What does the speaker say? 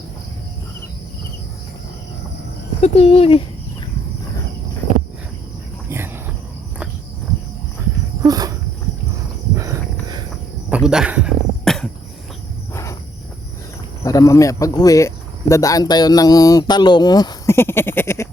Tutoy. Yan. Huh. Pagod ah. Para mamaya pag uwi, dadaan tayo ng talong.